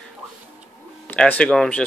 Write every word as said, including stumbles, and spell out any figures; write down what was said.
Acid Golem's just